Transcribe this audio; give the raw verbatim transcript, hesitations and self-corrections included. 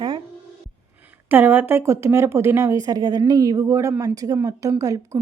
తర్వాత కొత్తిమీర, పుదీనా వేశారు కదండి, ఇవి కూడా మంచిగా మొత్తం కలుపుకుంటూ.